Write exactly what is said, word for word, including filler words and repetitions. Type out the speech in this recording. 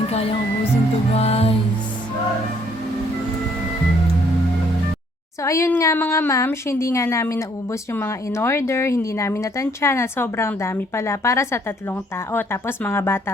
Kayang ubusin to, guys. So ayun nga mga ma'am, hindi nga namin naubos yung mga in-order, hindi namin natansya na sobrang dami pala para sa tatlong tao. Tapos mga bata.